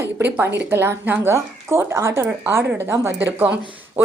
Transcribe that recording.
இப்படி பண்ணிருக்கலாம், நாங்க கோர்ட் ஆர்டரோட தான் வந்திருக்கோம்.